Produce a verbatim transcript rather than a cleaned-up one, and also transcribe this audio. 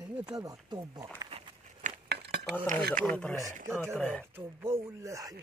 هي تبع الطوبه. اطري هذا اطري اطري. الطوبه ولا.